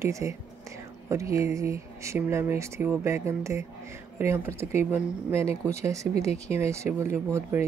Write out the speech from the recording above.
थे। और ये जी शिमला मिर्च थी, वो बैगन थे। और यहाँ पर तकरीबन मैंने कुछ ऐसे भी देखी हैं वेजिटेबल जो बहुत बड़े।